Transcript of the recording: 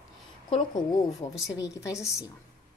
Colocou o ovo, ó, você vem aqui e faz assim, ó.